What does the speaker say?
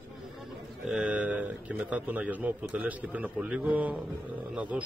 Και μετά τον αγιασμό που τελέστηκε πριν από λίγο, να δώσουμε.